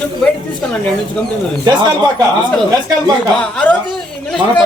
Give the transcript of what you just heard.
బయట తీసుకెళ్ళండి నుంచి కంపెనీ. ఆ రోజు ఈ మినిస్టర్.